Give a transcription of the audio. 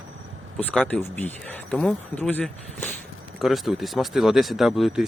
Пускати в бій. Тому, друзі, користуйтесь. Мастило 10W.